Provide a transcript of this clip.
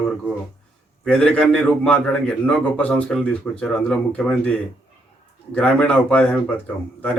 వరకు పేదరికాన్ని రూపుమాపడానికి ఎన్నో గొప్ప సంస్కరణలు తీసుకొచ్చారు. అందులో ముఖ్యమైనది గ్రామీణ ఉపాధి హామీ పథకం. దాని